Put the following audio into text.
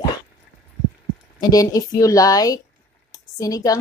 And then if you like sinigang